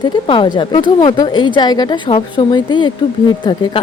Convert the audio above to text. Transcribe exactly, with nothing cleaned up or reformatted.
থেকে পাওয়া যাবে। প্রথমত এই জায়গাটা সব সময়তেই একটু ভিড় থাকে।